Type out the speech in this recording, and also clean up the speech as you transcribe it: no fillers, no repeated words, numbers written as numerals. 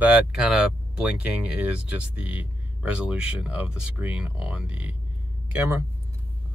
That kind of blinking is just the resolution of the screen on the camera.